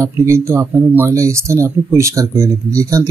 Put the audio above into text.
আপনি কিন্তু আপনার ময়লা স্থানে আপনি পরিষ্কার করে নেবেন। এখান।